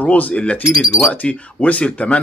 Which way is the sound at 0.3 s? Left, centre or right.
Left.